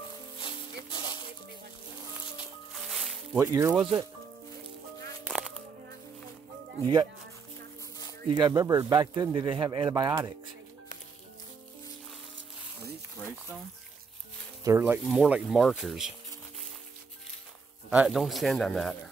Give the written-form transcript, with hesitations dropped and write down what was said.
What year was it? You got to remember, back then they didn't have antibiotics. Are these gravestones? They're more like markers. All right, don't stand on that.